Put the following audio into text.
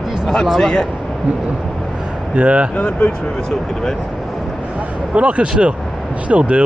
Oh, yeah. Yeah. You know the boots we were talking about? But I could still do.